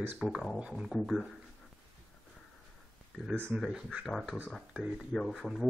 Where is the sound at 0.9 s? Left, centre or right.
Centre.